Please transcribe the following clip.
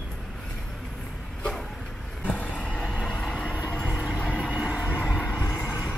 (no speech)